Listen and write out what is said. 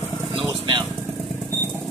No smell.